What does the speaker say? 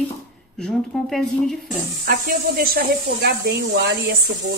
Junto com o pezinho de frango. Aqui eu vou deixar refogar bem o alho e a cebola.